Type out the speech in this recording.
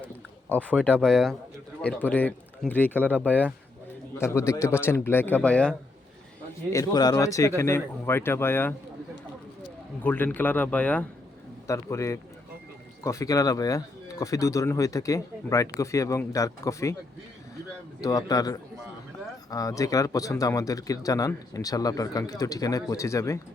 Off white abaya, এরপরে grey colour abaya, তারপর দেখতে পাচ্ছেন ব্ল্যাক আবায়া, এরপর আরও আছে এখানে white abaya, golden colour abaya, তারপরে coffee colour abaya. Coffee দু ধরনের হয়ে থাকে, ব্রাইট কফি এবং ডার্ক কফি। তো আপনার যে কালার পছন্দ আমাদেরকে জানান, ইনশাল্লাহ আপনার কাঙ্ক্ষিত ঠিকানায় পৌঁছে যাবে।